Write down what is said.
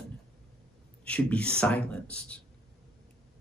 Should be silenced.